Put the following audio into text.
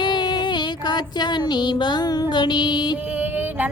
કાચની બંગડી.